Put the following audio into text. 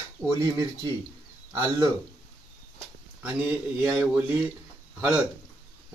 ओली मिरची, आलं आणि ही आहे ओली हळद.